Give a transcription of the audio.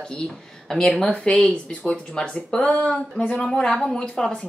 Aqui. A minha irmã fez biscoito de marzipan, mas eu namorava muito e falava assim,